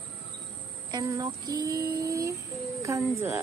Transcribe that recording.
Enoki Kanza.